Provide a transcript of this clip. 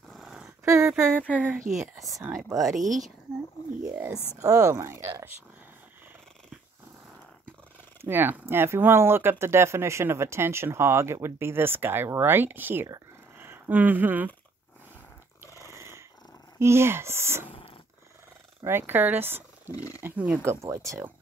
Purr, purr, purr. Yes. Hi, buddy. Yes. Oh, my gosh. Yeah, if you want to look up the definition of attention hog, it would be this guy right here. Mm-hmm. Yes. Right, Curtis? Yeah, you're a good boy, too.